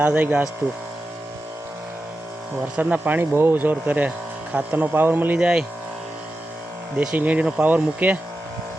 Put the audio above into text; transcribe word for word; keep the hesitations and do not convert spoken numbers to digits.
આ જાય ઘાસ તું. વરસાદના પાણી બહુ જોર કરે, ખાતરનો પાવર મળી જાય, દેશી લીંડીનો પાવર મૂકે.